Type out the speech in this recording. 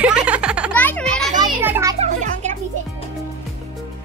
Guys मेरा भी। पीछे।